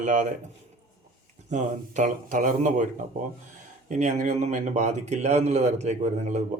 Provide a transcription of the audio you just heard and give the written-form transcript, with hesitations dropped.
വല്ലാതെ തളർന്നു പോയിട്ടുണ്ട്. അപ്പോൾ ഇനി അങ്ങനെയൊന്നും എന്നെ ബാധിക്കില്ല എന്നുള്ള തരത്തിലേക്ക് വരെ നിങ്ങൾ.